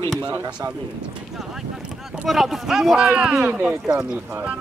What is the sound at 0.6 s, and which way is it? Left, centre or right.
Speech, right.